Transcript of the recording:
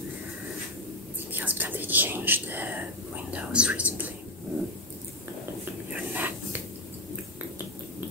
In the hospital they changed the windows recently. Your neck.